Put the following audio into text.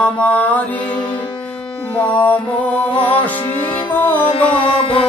আমারে মম অসীম।